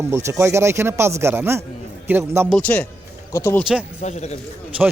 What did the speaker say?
বলছে কয় গাড়া এখানে? 5 গাড়া না? কিরকম দাম বলছে? কত বলছে? 600 টাকা।